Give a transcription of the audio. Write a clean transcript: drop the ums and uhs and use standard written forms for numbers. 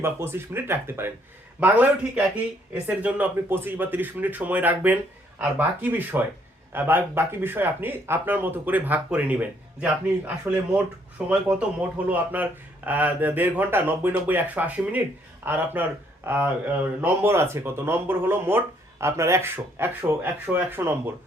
বা 25 মিনিট রাখতে পারেন। বাংলায়ও ঠিক একই, এসের জন্য আপনি 25 বা 30 মিনিট সময় রাখবেন। আর বাকি বিষয় আপনি আপনার মতো করে ভাগ করে নেবেন যে আপনি আসলে মোট সময় কত। মোট হলো আপনার 1.5 ঘন্টা, 90 90 180 মিনিট। আর আপনার নম্বর আছে কত? নম্বর হলো মোট আপনার 100, 100, 100, 100 নম্বর।